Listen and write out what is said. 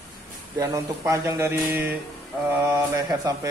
Dan untuk panjang dari leher sampai